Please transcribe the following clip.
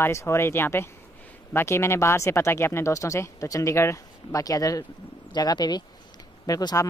बारिश हो रही थी यहाँ पे। बाकी मैंने बाहर से पता किया अपने दोस्तों से, तो चंडीगढ़ बाकी अदर जगह पे भी बिल्कुल साफ।